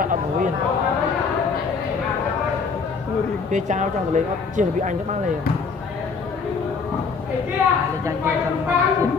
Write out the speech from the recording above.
អត់រៀនគេចោលចង់ទៅលេងអត់ជិះពីអញទៅបានលេង លេងចាញ់គេសិនមក។